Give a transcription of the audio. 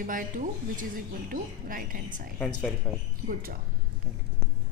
By 2, which is equal to right hand side. Hence verified. Good job. Thank you.